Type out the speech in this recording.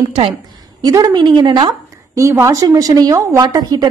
Time. இதோட meaning என்னன்னா, நீ வாஷிங் மிஷினையும் வாட்டர் ஹீட்டர்.